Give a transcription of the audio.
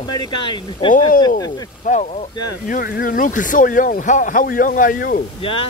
Very kind. Oh, you look so young. How young are you? Yeah.